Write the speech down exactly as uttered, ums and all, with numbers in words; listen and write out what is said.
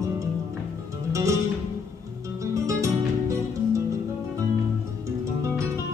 (no speech)